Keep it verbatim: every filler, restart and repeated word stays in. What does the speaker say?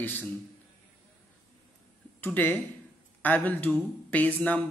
Today I will do page number.